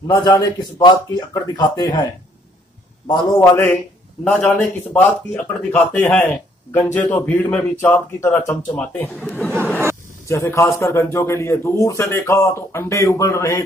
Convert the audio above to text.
ना जाने किस बात की अकड़ दिखाते हैं। बालों वाले ना जाने किस बात की अकड़ दिखाते हैं, गंजे तो भीड़ में भी चांद की तरह चमचमाते हैं। जैसे खासकर गंजों के लिए, दूर से देखा तो अंडे उबल रहे।